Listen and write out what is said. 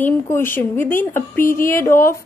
Same question, within a period of